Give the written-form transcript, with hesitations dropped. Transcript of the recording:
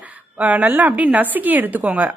நல்லா அப்படி நசுக்கி எடுத்துக்கோங்க.